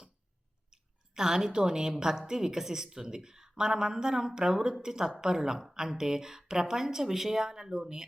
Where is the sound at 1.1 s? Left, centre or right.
Centre.